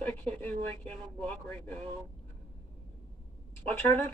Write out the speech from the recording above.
I can't unblock right now. I'll try not.